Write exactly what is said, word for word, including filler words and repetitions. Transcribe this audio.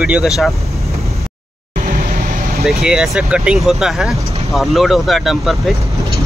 Video के साथ। देखिए ऐसे कटिंग होता है और लोड होता है डंपर पे।